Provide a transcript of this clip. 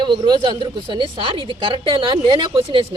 ఒక రోజు అందరూ కూర్చొని, సార్ ఇది కరెక్టేనా అని నేనే క్వశ్చన్ వేసిన.